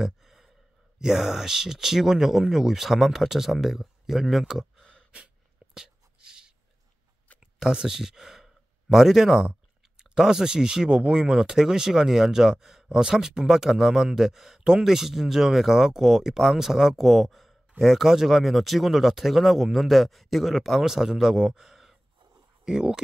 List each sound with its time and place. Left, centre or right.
0.0 s gasp: centre
0.9 s speech: centre
5.8 s a sound: centre
7.3 s speech: centre
20.8 s speech: centre